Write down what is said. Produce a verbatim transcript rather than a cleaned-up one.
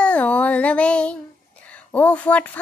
All the way. Oh, what